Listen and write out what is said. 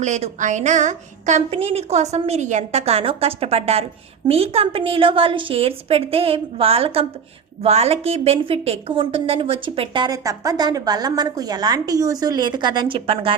లేదు. అయినా కంపెనీని కోసం మీరు ఎంతగానో కష్టపడ్డారు. మీ కంపెనీలో వాళ్ళు షేర్స్ పెడితే వాళ్ళకి బెనిఫిట్ ఎక్కువ ఉంటుందని వచ్చి పెట్టారే తప్ప దానివల్ల మనకు ఎలాంటి యూజు లేదు కదని చెప్పాను.